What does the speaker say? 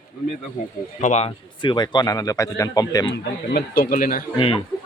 มันมีแต่66 เพราะว่าซื้อไว้ก่อนนั้นแล้วไปทะเบียนปอมเต็ม มันตรงกันเลยนะ อืม